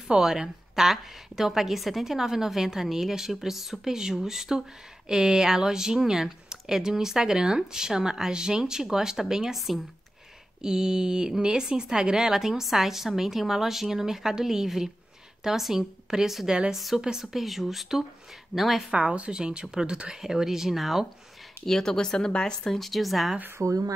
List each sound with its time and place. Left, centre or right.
0.1 s speech: centre
16.4 s a woman's voice: right
16.7 s speech: centre
18.9 s speech: right; by 21.1 s centre
21.6 s speech: centre
22.8 s speech: centre
23.6 s speech: right